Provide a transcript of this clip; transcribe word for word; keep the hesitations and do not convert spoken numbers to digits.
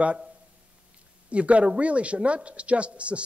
But you've got to really show, not just